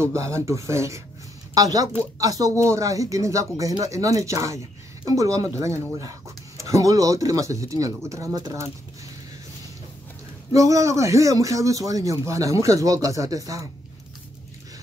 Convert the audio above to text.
Bava ntofehla a zwa ku a sowora hi gini ndzhaku ga hino inoni caya i mbuli wa mabyalanyana wulako mbuli wa u tirhi masesetinyana u tirha matirandi lowu lalaka hi ye muhlavisi wa linyemvana hi muhlazi wa gazate sawa.